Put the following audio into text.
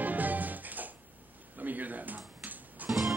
Let me hear that now.